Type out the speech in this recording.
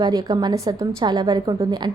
వారి యొక్క మనస్తత్వం చాలా వరకు ఉంటుంది. అంటే.